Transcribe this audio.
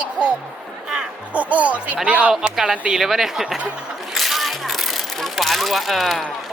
6อ่ะโอ้โห10 อันนี้เอาการันตีเลยวะเนี่ย ใช่ค่ะ หมุนขวารัวเออ